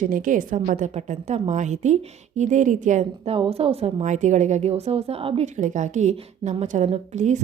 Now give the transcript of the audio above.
ಯೋಜನೆಗೆ ಸಂಬಂಧಪಟ್ಟಂಥ ಮಾಹಿತಿ. ಇದೇ ರೀತಿಯಾದಂಥ ಹೊಸ ಹೊಸ ಮಾಹಿತಿಗಳಿಗಾಗಿ, ಹೊಸ ಹೊಸ ಅಪ್ಡೇಟ್ಗಳಿಗಾಗಿ ನಮ್ಮ ಚಾನಲ್ನ ಪ್ಲೀಸ್.